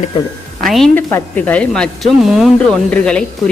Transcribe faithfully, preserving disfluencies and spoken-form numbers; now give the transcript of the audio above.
அடுத்தது ஐந்து பத்துகள் மற்றும் மூன்று ஒன்றுகளை குறி.